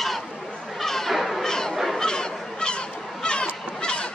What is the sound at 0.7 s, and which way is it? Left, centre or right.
Cat, centre.